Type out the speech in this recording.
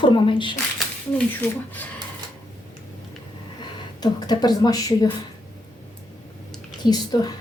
Форма менша, ну нічого. Так, тепер змащую тісто.